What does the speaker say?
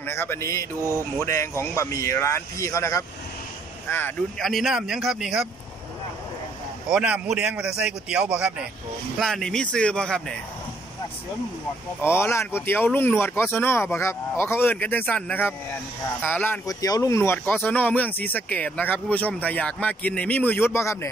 นะครับ อันนี้ดูหมูแดงของบะหมี่ร้านพี่เขานะครับ ดูอันนี้น้ำยังครับนี่ครับ โอ้น้ำหมูแดงมาแต่ใส่ก๋วยเตี๋ยวบ่ครับเนี่ยร้านนี้มีซื้อบ่ครับเนี่ย อ๋อร้านก๋วยเตี๋ยวลุงหนวดกศนบ่ครับอ๋อเขาเอิ้นกันจังสั้นนะครับ ร้านก๋วยเตี๋ยวลุงหนวดกศนเมืองศรีสะเกษนะครับคุณผู้ชมถ้าอยากมากินนี่มีมือยุดบ่ครับเนี่ย